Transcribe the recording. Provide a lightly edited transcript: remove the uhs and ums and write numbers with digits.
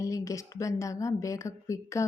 ಅಲ್ಲಿ ಗೆಸ್ಟ್ ಬಂದಾಗ ಬೇಗ ಕ್ವಿಕ್ಕಾಗಿ.